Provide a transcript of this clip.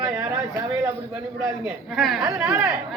யாராவது சபையில அப்படி பண்ணிவிடாதீங்க. அதனால.